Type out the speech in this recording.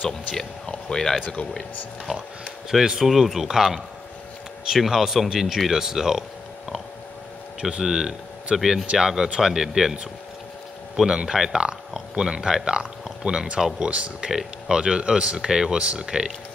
中间，回来这个位置，所以输入阻抗讯号送进去的时候，就是这边加个串联电阻，不能太大，不能太大，不能超过10K，就是20K 或10K。